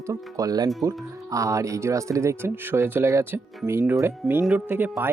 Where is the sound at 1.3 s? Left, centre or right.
Right.